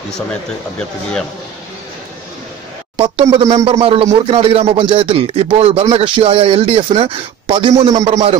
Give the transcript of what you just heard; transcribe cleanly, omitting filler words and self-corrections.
ഈ സമയത്ത് അഭ്യർത്ഥിക്കുകയാണ്. 19 മെമ്പർമാരുള്ള മൂർക്കനാട് ഗ്രാമപഞ്ചായത്തിൽ ഇപ്പോൾ ഭരണകക്ഷിയായ LDFന് 13 മെമ്പർമാരും.